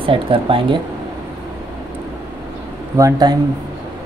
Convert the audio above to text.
Set कर पाएंगे। One time.